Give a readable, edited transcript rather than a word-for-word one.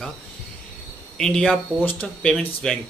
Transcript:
India post payments bank.